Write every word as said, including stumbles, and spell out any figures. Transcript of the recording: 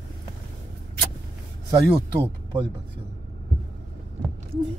Sa YouTube, poljubac jedan.